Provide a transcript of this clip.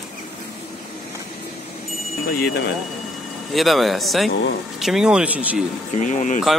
Yedemedi. Yedemayapsan. 2013-yil. 2013.